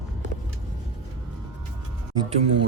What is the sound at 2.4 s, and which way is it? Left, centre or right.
Speech, right.